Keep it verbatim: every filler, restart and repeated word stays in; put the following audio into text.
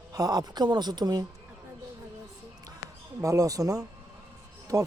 হ্যাঁ আপু, কেমন আছো তুমি? আপনাদের ভালো আছি। ভালো আছো না? তোমার?